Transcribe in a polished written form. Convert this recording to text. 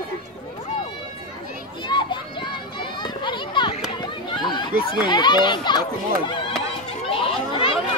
Good swing, Nicole. That's the one.